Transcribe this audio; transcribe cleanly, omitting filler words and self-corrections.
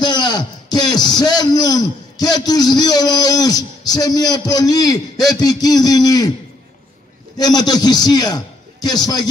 Και σέρνουν και τους δύο λαούς σε μια πολύ επικίνδυνη αιματοχυσία και σφαγή.